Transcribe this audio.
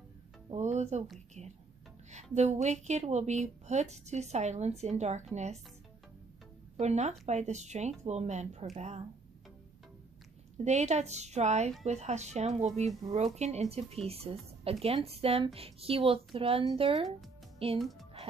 Oh, the wicked. The wicked will be put to silence in darkness, for not by the strength will men prevail. They that strive with Hashem will be broken into pieces. Against them he will thunder in